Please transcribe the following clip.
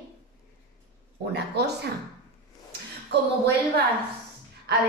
Una cosa, como vuelvas a